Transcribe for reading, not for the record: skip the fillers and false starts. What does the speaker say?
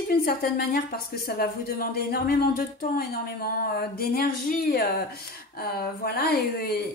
D'une certaine manière parce que ça va vous demander énormément de temps, énormément d'énergie, voilà, et